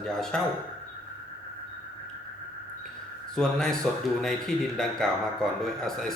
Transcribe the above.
ญาเช่า ส่วนนายสดอยู่ในที่ดินดังกล่าวมาก่อนโดยอาศัย